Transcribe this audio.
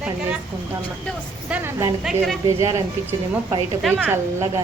పని చేసుకుంటాను. దానికి బెజార్ అనిపించిందేమో, బయట పోయి చల్లగా.